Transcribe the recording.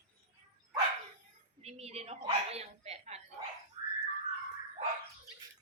ไม่มีเลยเนาะ ของเราก็ยัง 8,000 เลย